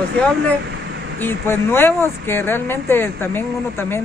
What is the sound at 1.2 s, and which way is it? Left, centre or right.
Speech, centre.